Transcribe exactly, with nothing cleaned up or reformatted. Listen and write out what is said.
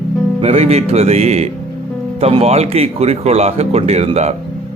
நிறைவேற்றுவதையே தம் வாழ்க்கை குறிக்கோளாக கொண்டிருந்தார்.